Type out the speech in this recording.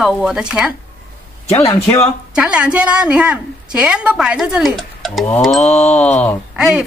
我的钱。讲2000吗？讲2000呢，你看钱都摆在这里。哦。哎。